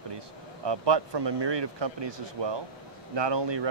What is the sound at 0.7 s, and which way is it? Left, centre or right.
Speech, right.